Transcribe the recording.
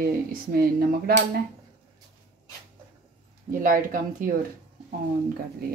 इसमें नमक डालना है। ये लाइट कम थी और ऑन कर लिया।